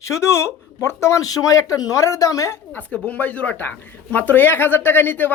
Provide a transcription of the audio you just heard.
শুধু বর্তমান সময় একটা নরের দামে আজকে বোম্বাই জোড়াটা মাত্র 1000 টাকায় নিতে।